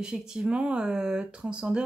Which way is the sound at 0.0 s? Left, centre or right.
Centre.